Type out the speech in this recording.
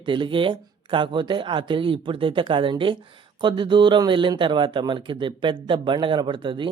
తెలుగే, కాకపోతే ఆ తెలుగు ఇప్పుడుదైతే కాదండి. కొద్ది దూరం వెళ్ళిన తర్వాత మనకి పెద్ద బండ కనపడుతుంది.